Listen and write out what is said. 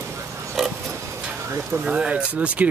Right up under there. All right, so let's get